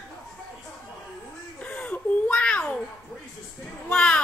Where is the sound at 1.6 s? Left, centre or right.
Centre.